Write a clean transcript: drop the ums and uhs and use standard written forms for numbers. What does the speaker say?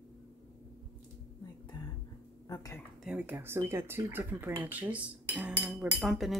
Like that. Okay, there we go. So we got two different branches, and we're bumping